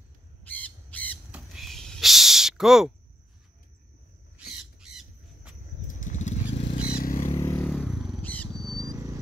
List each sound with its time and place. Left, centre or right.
0.5 s crow: centre
1.3 s a sound: centre
4.7 s squawk: centre
5.9 s motorcycle: left
6.8 s vehicle: left
7.3 s motorcycle: centre
8.6 s a sound: centre